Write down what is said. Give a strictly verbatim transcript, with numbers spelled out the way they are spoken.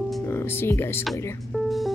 Uh, see you guys later.